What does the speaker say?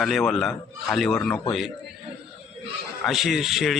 लेवलला, खालीवर नको आहे अशी शेळी.